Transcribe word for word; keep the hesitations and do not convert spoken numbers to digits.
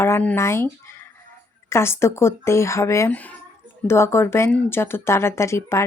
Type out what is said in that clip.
করার নাই, কাজ তো করতেই হবে। দোয়া করবেন যত তাড়াতাড়ি পারি।